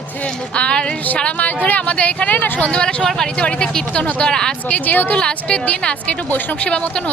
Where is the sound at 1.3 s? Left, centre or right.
Left.